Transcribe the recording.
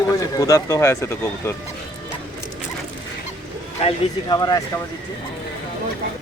আচ্ছা, ক্ষুধার্ত হয়ে আছে তো কবুতর। কাল বেশি খাবার, আজ খাবার দিচ্ছি।